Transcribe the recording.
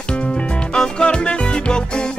Encore merci beaucoup.